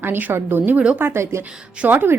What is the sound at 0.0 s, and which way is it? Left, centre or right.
A woman's voice, right.